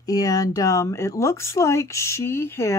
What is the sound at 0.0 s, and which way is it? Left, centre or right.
Speech, centre.